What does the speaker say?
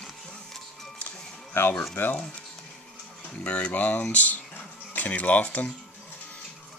Albert Belle, Barry Bonds, Kenny Lofton.